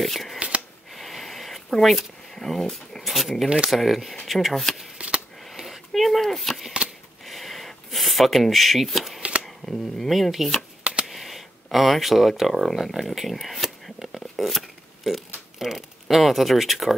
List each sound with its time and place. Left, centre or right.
0.0 s speech: centre
3.4 s speech: centre
3.7 s speech: centre
4.9 s a sound: right
5.4 s a sound: centre
9.4 s speech: centre
10.8 s typing: centre
11.1 s a sound: centre
14.2 s zipper: centre